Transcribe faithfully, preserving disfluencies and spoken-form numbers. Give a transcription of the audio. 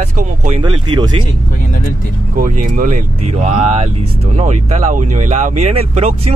Es como cogiéndole el tiro, ¿sí? Sí, cogiéndole el tiro. Cogiéndole el tiro, ah, listo. No, ahorita la buñuela. Miren el próximo.